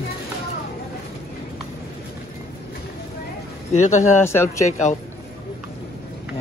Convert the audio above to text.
Dito tayo sa self-checkout.